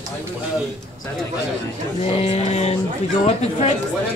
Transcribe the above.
Then we go Epic Crit.